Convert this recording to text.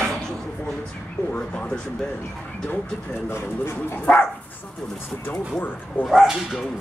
Sexual performance, or a bothersome bend. Don't depend on a little blue pill, supplements that don't work, or undergo.